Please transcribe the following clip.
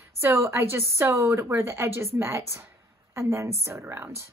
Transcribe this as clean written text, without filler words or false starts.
So I just sewed where the edges met and then sewed around.